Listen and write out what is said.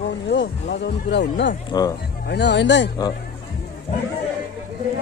हो, लजाउने कुरा हुन्न। होइन होइन दाइ।